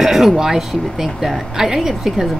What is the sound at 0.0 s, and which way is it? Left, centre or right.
Speech, centre.